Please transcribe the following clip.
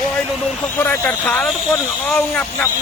อ้ยดูดูเขาได้กัดขาแล้วทุกคนเอางับงับ